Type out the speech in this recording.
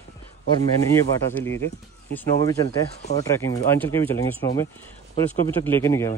और मैंने ये बाटा से लिए थे। ये स्नो में भी चलते हैं और ट्रैकिंग में, आंचल के भी चलेंगे स्नो में, पर इसको अभी तक लेके नहीं गया मैं।